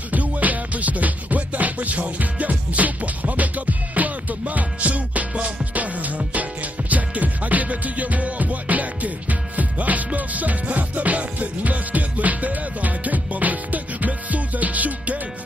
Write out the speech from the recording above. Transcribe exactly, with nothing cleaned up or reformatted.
Doing average things with average hoes. Yo, I'm super. I make up word for my super sperm. Check it, check it. I give it to you raw, but naked. I smell sex, pass the method. And let's get lifted as I kick ballistic missiles and shoot game.